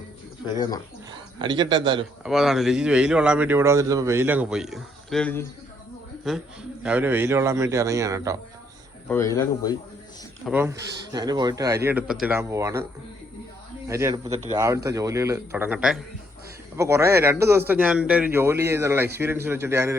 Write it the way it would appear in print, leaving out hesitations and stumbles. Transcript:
ശരി എന്നാ അടിക്കട്ടെ എന്തായാലും. അപ്പോൾ അതാണ് ലിജി വെയിൽ കൊള്ളാൻ വേണ്ടി ഇവിടെ വന്നിരുന്നപ്പോൾ വെയിലങ്ങ് പോയി അല്ലേ ലിജി? രാവിലെ വെയിൽ കൊള്ളാൻ വേണ്ടി ഇറങ്ങിയാണ് കേട്ടോ. അപ്പോൾ വെയിലങ്ങ് പോയി. അപ്പം ഞാൻ പോയിട്ട് അരി അടുപ്പത്തിടാൻ പോവാണ്. അരി അടുപ്പത്തിട്ട് രാവിലത്തെ ജോലികൾ തുടങ്ങട്ടെ. അപ്പോൾ കുറേ 2 ദിവസത്തെ ഞാൻ എന്റെ ഒരു ജോലി ചെയ്തുള്ള എക്സ്പീരിയൻസ് വെച്ചിട്ട് ഞാൻ.